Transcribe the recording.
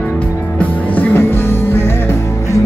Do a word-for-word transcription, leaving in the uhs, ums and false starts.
夢。